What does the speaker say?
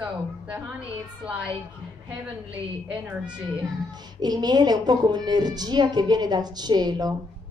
So the honey is like heavenly energy. Il miele è un po' come un'energia che viene dal cielo.